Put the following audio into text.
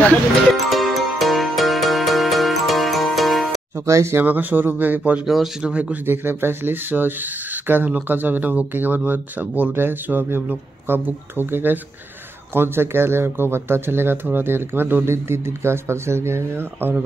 तो guys Yamaha का showroom में अभी पहुंच गए और सीनू भाई कुछ देख रहे हैं प्राइस लिस्ट। सो इसका हम लोग का जो है ना बुकिंग वन सब बोल रहे हैं। सो अभी हम लोग का बुक हो गया गाइस, कौन सा क्या ले आपको पता चलेगा थोड़ा देर के बाद, 2 दिन 3 दिन के आसपास चल गया। और।